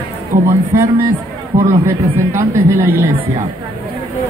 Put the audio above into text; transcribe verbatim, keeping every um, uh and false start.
Como enfermes por los representantes de la Iglesia.